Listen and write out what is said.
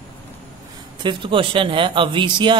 Fifth question है, अवीसिया